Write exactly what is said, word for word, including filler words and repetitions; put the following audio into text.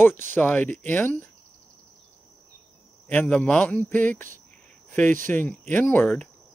Outside in, and the mountain peaks facing inward.